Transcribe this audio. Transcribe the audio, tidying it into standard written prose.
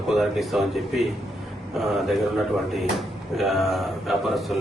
ధరకి ఇస్తామని చెప్పి దగ్గర ఉన్నటువంటి వ్యాపారస్తులు.